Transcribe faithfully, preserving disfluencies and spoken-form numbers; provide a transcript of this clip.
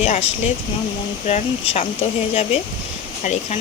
আসলে তোমার মন প্রাণ শান্ত হয়ে যাবে। আর এখানে।